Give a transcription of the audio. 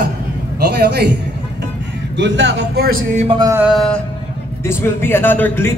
Okay. Good luck, of course, yung mga this will be another glitch.